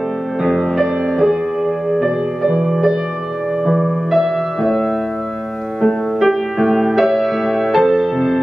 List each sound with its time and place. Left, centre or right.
0.4 s music: centre
2.5 s music: centre
4.1 s music: centre
6.1 s music: centre